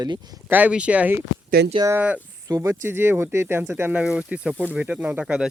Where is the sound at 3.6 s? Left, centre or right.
Centre.